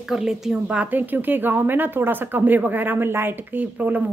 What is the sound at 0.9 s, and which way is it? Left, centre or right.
Speech, right.